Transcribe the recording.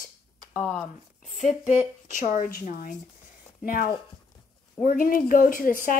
Fitbit Charge 9. Now, we're going to go to the